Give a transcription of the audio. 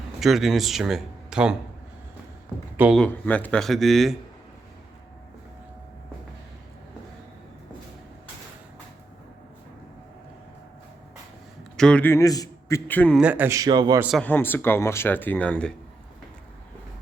Gördüyünüz kimi tam dolu mətbəxidir. Gördüyünüz bütün nə əşya varsa hamısı qalmaq şərti iləndir.